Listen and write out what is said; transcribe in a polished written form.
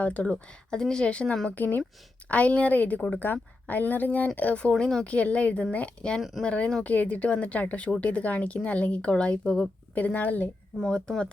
ആവത്തുള്ളൂ. അതിനുശേഷം നമുക്കിനി ഐലൈനർ എഴുതി കൊടുക്കാം. ഐലൈനർ ഞാൻ ഫോണിൽ നോക്കിയല്ല എഴുതുന്നത്, ഞാൻ മിററിൽ നോക്കി എഴുതിയിട്ട് വന്നിട്ടാണ് കേട്ടോ ഷൂട്ട് ചെയ്ത് കാണിക്കുന്നത്. അല്ലെങ്കിൽ കൊളായി പോകും. പെരുന്നാളല്ലേ, മുഖത്ത് മൊത്തം.